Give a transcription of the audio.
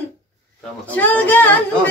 Tamam. Çılgın.